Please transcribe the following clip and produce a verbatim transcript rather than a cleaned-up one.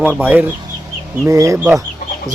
আমার ভাইয়ের মেয়ে বা।